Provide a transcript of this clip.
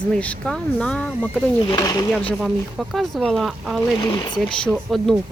Знижка на макаронні вироби. Я вже вам їх показувала, але дивіться, якщо одну